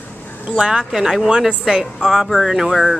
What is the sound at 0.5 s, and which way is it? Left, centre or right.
A woman's voice, centre.